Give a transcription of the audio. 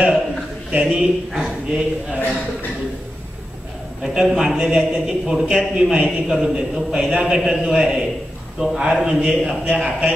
त्यांनी जे घटक मांडलेले आहेत त्याची थोडक्यात मी माहिती करून देतो. पहिला घटक जो आहे तो आर म्हणजे आपल्या आकाश.